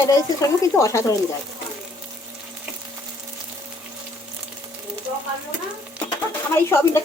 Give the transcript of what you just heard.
রাইসের সঙ্গে কিন্তু অসাধারণ যায়। আমার এই সয়াবিনটা।